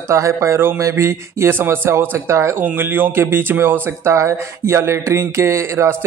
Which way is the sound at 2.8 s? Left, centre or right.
Right.